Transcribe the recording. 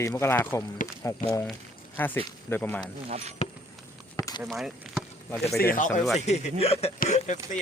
4 มกราคม6โมง50 โดยประมาณ ครับ ใบไม้ เราจะไปเดินสำรวจ FC.